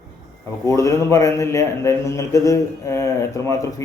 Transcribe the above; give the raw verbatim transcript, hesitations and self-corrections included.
അപ്പോൾ കൂടുതലൊന്നും പറയുന്നില്ല. എന്തായാലും നിങ്ങൾക്കത് ഏഹ്, എത്രമാത്രം.